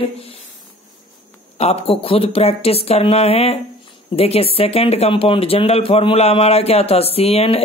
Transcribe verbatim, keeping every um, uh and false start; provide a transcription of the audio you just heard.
आपको खुद प्रैक्टिस करना है। देखिए second compound general formula हमारा क्या था, C N.